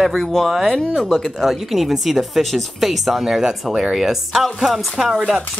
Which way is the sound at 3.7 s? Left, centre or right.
Right.